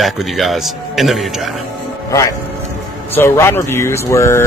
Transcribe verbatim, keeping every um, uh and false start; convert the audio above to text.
Back with you guys in the future. All right. So Rotten Reviews were.